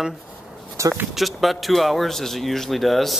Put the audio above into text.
Took just about 2 hours, as it usually does.